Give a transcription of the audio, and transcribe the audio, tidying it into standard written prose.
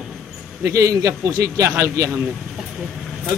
देखिए इनका पोछे क्या हाल किया हमने।